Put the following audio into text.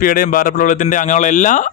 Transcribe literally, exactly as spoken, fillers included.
പിയുടെയും ഭാരത് പെട്രോളിയത്തിന്റെ അങ്ങനെയുള്ള എല്ലാ.